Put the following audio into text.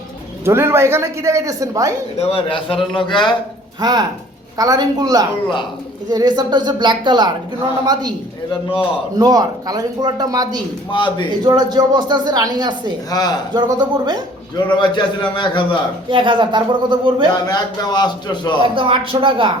জলিল ভাই, এখানে কি দেখাইতেছেন ভাই? এটা ভাই রেসারের লগে। হ্যাঁ, কালারিং গুল্লা। গোল্লা। এই যে রেসারটা হচ্ছে ব্ল্যাক কালার, কি নর না মাদি? এটা নর। নর, কালারিং গুলারটা মাদি। মাদি। এই জোড়ার যে অবস্থা আছে, রানিং আছে। হ্যাঁ। জোড়া কত পড়বে? জোড়া বাচ্চা ছিলাম 1000। 1000। তারপর কত পড়বে? যান, একদম 800। একদম 800 টাকা।